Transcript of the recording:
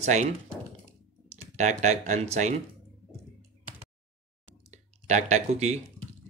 Sign tag tag unsign tag tag cookie.